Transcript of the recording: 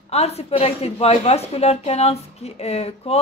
Are separated by vascular canals.